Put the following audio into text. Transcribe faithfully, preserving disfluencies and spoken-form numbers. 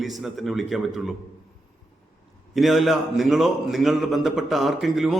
പോലീസിനെ തന്നെ വിളിക്കാൻ പറ്റുള്ളൂ. ഇനി അതല്ല, നിങ്ങളോ നിങ്ങളുടെ ബന്ധപ്പെട്ട ആർക്കെങ്കിലുമോ.